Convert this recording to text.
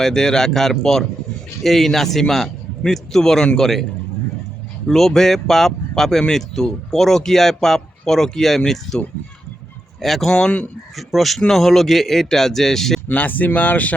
বেঁধে রাখার পর এই নাসিমা মৃত্যুবরণ করে। লোভে পাপ, পাপে মৃত্যু, পরকীয়ায় পাপ, পরকীয়ায় মৃত্যু। এখন প্রশ্ন হলো গিয়ে এটা যে সে নাসিমার।